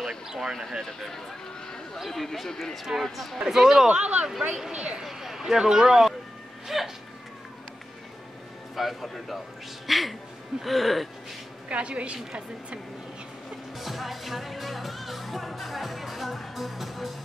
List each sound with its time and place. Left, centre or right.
0.4 s a woman's voice: centre
3.3 s speech: centre
3.9 s a woman's voice: right
5.0 s speech: centre
6.7 s a sound: centre
8.7 s speech: centre
11.7 s a woman's voice: right
13.7 s music: centre